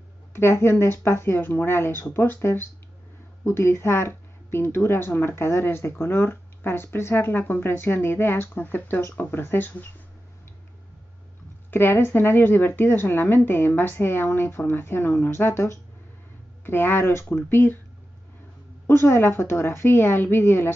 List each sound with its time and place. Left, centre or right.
0.3 s a woman's voice: left
11.7 s a woman's voice: left
18.9 s a woman's voice: left